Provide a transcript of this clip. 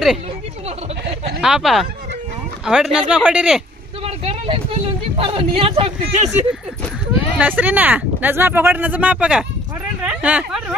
ಆಪ ಹೊಡ್ರಿ ನಜ್ಮಾ ಹೊಡಿರಿ. ನಸ್ರಿನ ನಜ್ಮಾಪ ಹೊಡ್ರಿ, ನಜ್ಮಾಪಗ. ಹಾ.